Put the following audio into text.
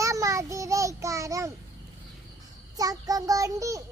മധുരൈക്കാരം. ചക്ക കൊണ്ട്.